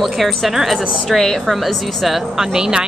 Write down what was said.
Care Center as a stray from Azusa on May 9th.